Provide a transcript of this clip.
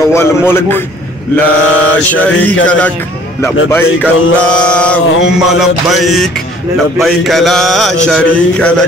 والملك لا شريك لك، لبيك اللهم لبيك، لبيك لا شريك لك.